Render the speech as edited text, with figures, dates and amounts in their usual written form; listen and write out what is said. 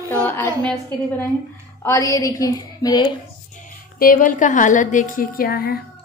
तो आज मैं उसके लिए बनाई हूँ। और ये देखिए मेरे टेबल का हालत देखिए क्या है।